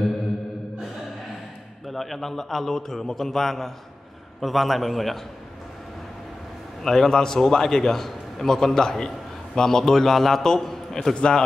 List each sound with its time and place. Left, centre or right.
1.9 s a man's voice: centre
6.8 s a man's voice: centre
11.1 s a man's voice: left